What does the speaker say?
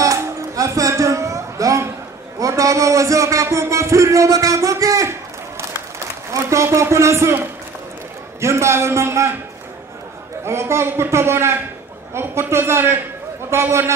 Afɛtim. Donc, o dɔbɔ wo ze o ka ko ko firi o ba ka ko ke. O tɔ ko kuna so. Jemba be manga. O ko ko tobona. O ko to zare. O dɔbɔ na.